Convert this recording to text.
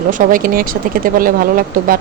সবাইকে নিয়ে একসাথে খেতে পারলে ভালো লাগতো, বাট।